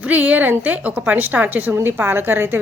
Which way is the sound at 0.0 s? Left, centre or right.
Right.